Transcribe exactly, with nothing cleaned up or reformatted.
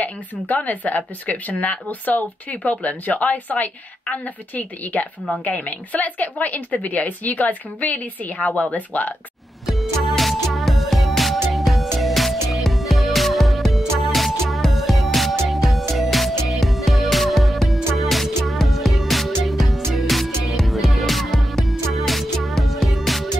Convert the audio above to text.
Getting some Gunners that are prescription that will solve two problems, your eyesight and the fatigue that you get from long gaming. So let's get right into the video so you guys can really see how well this works. Really good.